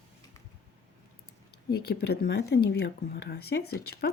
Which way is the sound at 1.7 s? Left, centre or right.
Left.